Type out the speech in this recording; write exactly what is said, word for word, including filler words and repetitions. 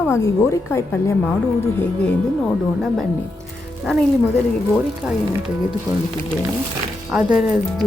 ಗೋರಿಕಾಯಿ ಪಲ್ಯ ಮಾಡುವುದು ಹೇಗೆ ಎಂದು ನೋಡೋಣ ಬನ್ನಿ. ನಾನು ಇಲ್ಲಿ ಮೊದಲಿಗೆ ಗೋರಿಕಾಯಿಯನ್ನು ತೆಗೆದುಕೊಳ್ಳುತ್ತಿದ್ದೇನೆ. ಅದರದ್ದು.